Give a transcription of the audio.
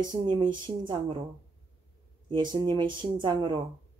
예수님의 심장으로, 예수님의 심장으로.